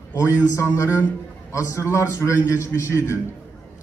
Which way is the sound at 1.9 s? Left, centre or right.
Left.